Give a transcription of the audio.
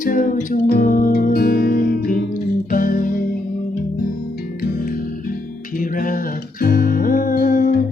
เจ้าจงโบยบินไป พิราบขาว